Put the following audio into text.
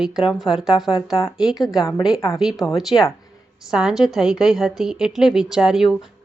વિક્રમ ફરતા ફરતા એક ગામડે આવી પહોંચ્યા. સાંજ થઈ ગઈ હતી એટલે વિચાર્યું.